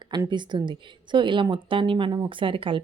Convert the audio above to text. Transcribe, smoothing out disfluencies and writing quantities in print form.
అనిపిస్తుంది. సో ఇలా మొత్తాన్ని మనం ఒకసారి.